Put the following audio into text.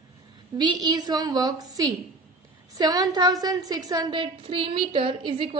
B is homework C. 7603 meter is equal.